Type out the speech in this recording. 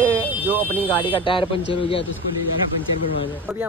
जो अपनी गाड़ी का टायर पंचर हो गया तो उसको ले जाना पंचर बनवाना। अभी।